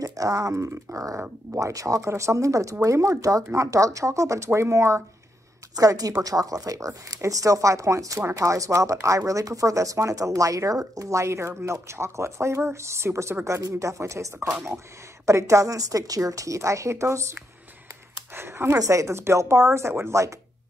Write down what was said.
Or white chocolate or something, but it's way more dark, not dark chocolate, but it's way more, it's got a deeper chocolate flavor. It's still 5 points, 200 calories as well, but I really prefer this one. It's a lighter, lighter milk chocolate flavor. Super, super good, and you can definitely taste the caramel, but it doesn't stick to your teeth. I hate those, I'm going to say those Built Bars that would like